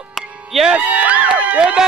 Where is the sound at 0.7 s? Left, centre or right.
Right.